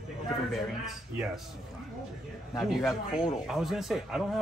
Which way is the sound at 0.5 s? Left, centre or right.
Centre.